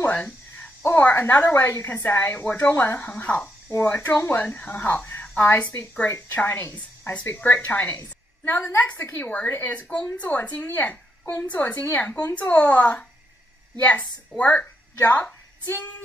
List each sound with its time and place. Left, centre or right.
0.0 s a sound: left
0.8 s a woman's voice: left
8.0 s a woman's voice: left; by 13.0 s centre
14.3 s speech: centre